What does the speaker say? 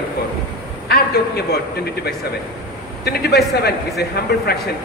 For me. I am talking about 22 by 7. 22 by 7 is a humble fraction.